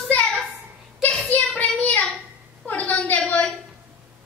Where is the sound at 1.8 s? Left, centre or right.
Left.